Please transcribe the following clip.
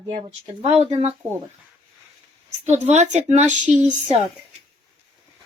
Девочки, два одинакових. 120 на 60.